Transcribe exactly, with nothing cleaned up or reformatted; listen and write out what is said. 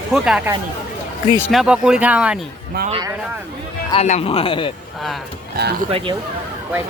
હું કાકાની કૃષ્ણ પકોડી ખાવાની માહોલ ગરમ. આ નંબર. હા, બીજું કઈ કેવું? કોઈ.